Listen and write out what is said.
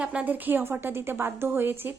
আপনাদেরকে এই অফারটা দিতে বাধ্য হয়েছি।